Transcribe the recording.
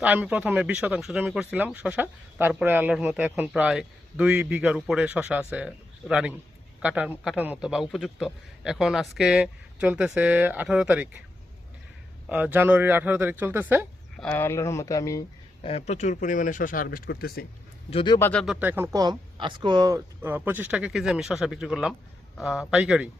তো আমি প্রথমে 20% জমি করছিলাম শশা, তারপরে আল্লাহর রহমতে এখন প্রায় 2 বিঘার উপরে শশা আছে রানিং, কাটার মতো বা উপযুক্ত। এখন আজকে চলতেছে 18 তারিখ, জানুয়ারির 18 তারিখ চলতেছে। আল্লাহর রহমতে আমি প্রচুর পরিমাণে শশা হারভেস্ট করতেছি। যদিও বাজার দরটা এখন কম, আজকেও 25 টাকা কেজি আমি শশা বিক্রি করলাম পাইকারি।